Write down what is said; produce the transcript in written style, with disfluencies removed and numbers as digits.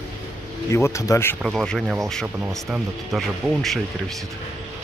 И вот дальше продолжение волшебного стенда. Тут даже Bone Shaker висит.